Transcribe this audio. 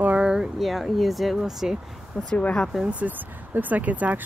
Or yeah, use it. We'll see. We'll see what happens. It looks like it's actually.